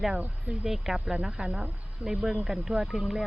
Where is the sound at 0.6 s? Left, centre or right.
Centre.